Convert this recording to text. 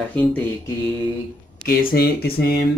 Gente que se